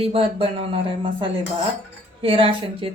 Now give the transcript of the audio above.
भात बनवणार आहे, मसाले भात. हे राशनचे.